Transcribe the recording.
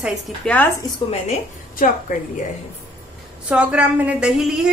Size की प्याज, इसको मैंने चॉप कर लिया है। 100 ग्राम मैंने दही ली है।